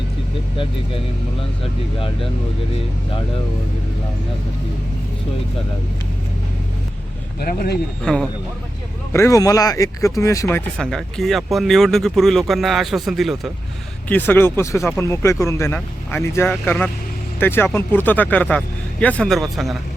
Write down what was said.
तिथे त्या ठिकाणी मुलांसाठी गार्डन वगैरे, झाडं वगैरे लावण्यासाठी सोय करावी. बरोबर आहे की नाही? हो. रवी, मला एक तुम्ही अशी माहिती सांगा की आपण निवडणुकीपूर्वी लोकांना आश्वासन दिलं होतं की सगळे ओपन स्पेस आपण मोकळे करून देणार आणि ज्या करणार त्याची आपण पूर्तता करतात, या संदर्भात सांगा ना.